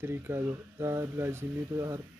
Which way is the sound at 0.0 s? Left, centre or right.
Right.